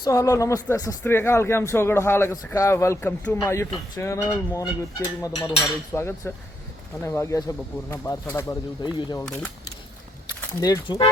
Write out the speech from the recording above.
સો hello, નમસ્તે, સત શ્રી અકાલ, કેમ છો? ગડ હાલ સકા. Welcome to my YouTube channel Morning with કેપીમાં તમારું હાર્દિક સ્વાગત છે. અને વાગ્યા છે બપોરના 12, 12:30 જેવું થઈ ગયું છે. ઓલરેડી લેટ છું.